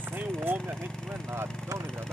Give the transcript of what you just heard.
Sem o homem a gente não é nada. Então, negrada,